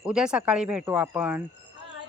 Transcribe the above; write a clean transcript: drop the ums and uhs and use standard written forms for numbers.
उद्या सकाळी भेटू आपण.